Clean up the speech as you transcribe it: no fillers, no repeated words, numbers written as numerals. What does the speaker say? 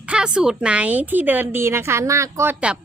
ถ้าสูตรไหนที่เดินดีนะคะ หน้าก็จะ